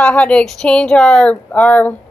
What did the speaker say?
How to exchange our